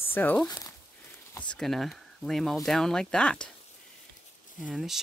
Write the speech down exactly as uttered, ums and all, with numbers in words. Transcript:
So, just gonna lay them all down like that. And this